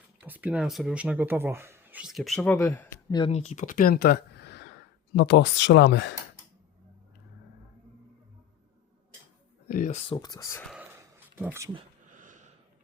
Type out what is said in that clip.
Pospinałem sobie już na gotowo wszystkie przewody, mierniki podpięte. No to strzelamy. I jest sukces. Sprawdźmy.